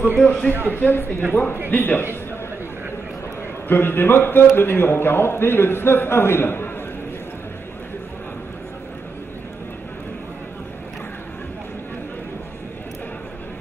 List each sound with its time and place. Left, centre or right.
0.2 s a man's voice: centre
0.5 s a man's voice: right
0.7 s a man's voice: left
3.6 s a man's voice: left